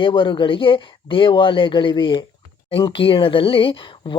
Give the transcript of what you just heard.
ದೇವರುಗಳಿಗೆ ದೇವಾಲಯಗಳಿವೆಯೇ? ಸಂಕೀರ್ಣದಲ್ಲಿ.